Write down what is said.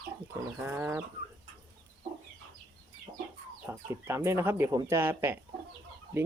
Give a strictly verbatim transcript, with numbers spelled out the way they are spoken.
โอเคนะครับ ฝากติดตามด้วยนะครับ เดี๋ยวผมจะแปะ ลิง